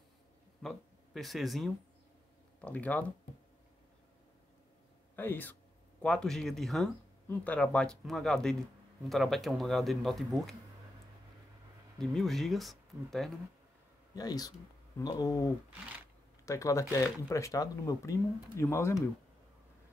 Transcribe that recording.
PCzinho, tá ligado? É isso. 4 GB de RAM, 1 TB, um HD de 1 TB que é um HD de notebook de 1000 GB interno. E é isso. O teclado aqui é emprestado do meu primo e o mouse é meu.